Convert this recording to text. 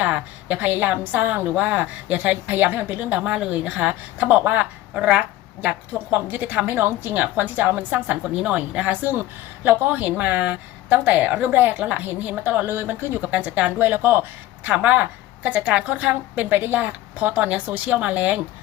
อย่าพยายามสร้างหรือว่าอย่าพยายามให้มันเป็นเรื่องดราม่าเลยนะคะ ถ้าบอกว่ารักอยากทวงความยุติธรรมให้น้องจริงอ่ะควรที่จะเอามันสร้างสรรค์กว่านี้หน่อยนะคะ ซึ่งเราก็เห็นมาตั้งแต่เริ่มแรกแล้วล่ะเห็นมาตลอดเลย มันขึ้นอยู่กับการจัดการด้วย แล้วก็ถามว่าการจัดการค่อนข้างเป็นไปได้ยาก เพราะตอนนี้โซเชียลมาแรง